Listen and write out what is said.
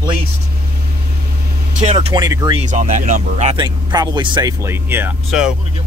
Least 10 or 20 degrees on that number. I think probably safely. Yeah. So.